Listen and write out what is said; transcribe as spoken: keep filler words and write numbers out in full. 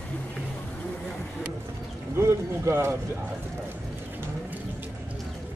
Ndoye.